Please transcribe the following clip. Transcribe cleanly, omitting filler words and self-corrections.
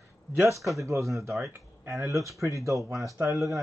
Just because it glows in the dark and it looks pretty dope. When I started looking at